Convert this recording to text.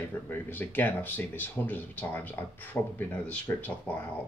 Favourite movies. Again, I've seen this hundreds of times. I probably know the script off by heart.